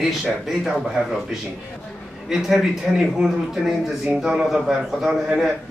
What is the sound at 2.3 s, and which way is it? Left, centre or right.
A man's voice, centre.